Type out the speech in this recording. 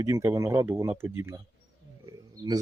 Поведінка винограду, вона подібна.